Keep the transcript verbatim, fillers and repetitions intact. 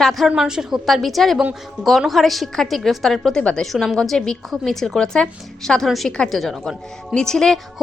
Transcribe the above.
সাধারণ মানুষের হত্যার বিচার এবং গণহারে শিক্ষার্থী গ্রেফতারের প্রতিবাদে সুনামগঞ্জে বিক্ষোভ মিছিল করেছে সাধারণ শিক্ষার্থী ও জনগণ। মিছিলে।